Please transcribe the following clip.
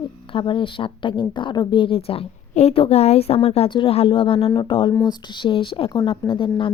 খাবারের স্বাদটা কিন্তু আরও বেড়ে যায়। এই তো গাইস, আমার গাজরের হালুয়া বানানোটা অলমোস্ট শেষ। এখন আপনাদের নাম।